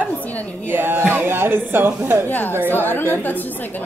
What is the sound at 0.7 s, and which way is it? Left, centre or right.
Speech, right.